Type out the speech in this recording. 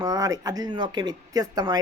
മാറി അതിൽ നിന്നൊക്കെ വ്യത്യസ്തമായി.